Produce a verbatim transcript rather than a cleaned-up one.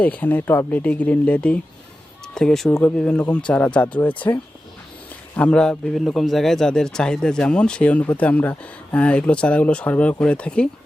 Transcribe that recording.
এখানে top lady, green lady থেকে শুরু করে বিভিন্ন রকম চারা জাত রয়েছে। আমরা বিভিন্ন রকম জায়গায় যাদের চাহিদা যেমন সেই অনুপাতে আমরা এগুলো চারাগুলো সরবরাহ করে থাকি।